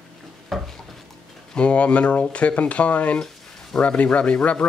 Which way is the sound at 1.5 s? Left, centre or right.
Left.